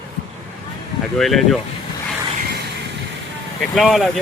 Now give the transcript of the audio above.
આ જોઈ લેજો, કેટલા વાળા છે?